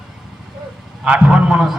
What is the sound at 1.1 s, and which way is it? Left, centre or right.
Speech, centre.